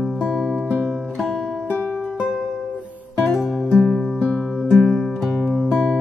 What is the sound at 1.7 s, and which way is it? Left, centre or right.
Music, centre.